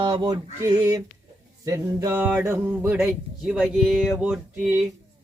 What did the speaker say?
போற்றி. சென்றாடும் விடைச்சிவையே போற்றி.